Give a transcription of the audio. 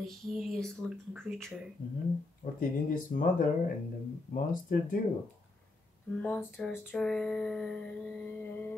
Hideous looking creature. What did Indy's mother and the monster do? The monster stared.